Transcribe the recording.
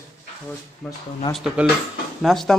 હવે મસ્ત નાસ્તો કરી લે. નાસ્તા.